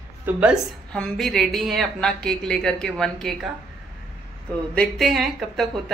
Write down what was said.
तो बस हम भी रेडी हैं अपना केक लेकर के 1K का। तो देखते हैं कब तक होता।